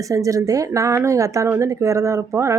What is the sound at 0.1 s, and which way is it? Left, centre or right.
A woman's voice, right.